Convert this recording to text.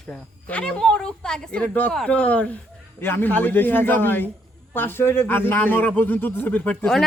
আরে মরুক তো আগে। এটা ডক্টর। আমি মরলে যাবি 500 আর না মরা পর্যন্ত তো যাবি পারতেছি।